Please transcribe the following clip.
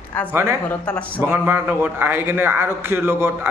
হয়নে? বাগানপাৰাৰ লগত আহি কিনে আৰক্ষীৰ লগত।